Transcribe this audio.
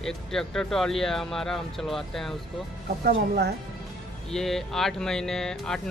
एक tractor trolley है हमारा, हम चलवाते हैं उसको। कब का मामला है? ये 8 महीने 8।